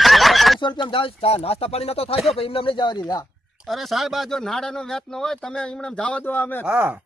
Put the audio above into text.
500 રૂપિયા જાવ, ચા નાસ્તા પાણી ના તો થાય છે, એમને નહીં જવા દીધા. અરે સાહેબ, આ જો નાડાનો વ્યાત ન હોય, તમે એમણે જવા દો અમે. હા.